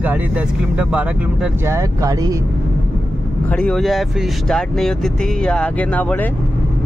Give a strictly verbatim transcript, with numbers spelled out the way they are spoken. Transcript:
गाड़ी दस किलोमीटर बारह किलोमीटर जाए, गाड़ी खड़ी हो जाए, फिर स्टार्ट नहीं होती थी या आगे ना बढ़े।